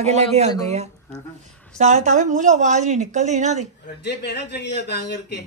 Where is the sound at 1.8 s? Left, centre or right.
Right.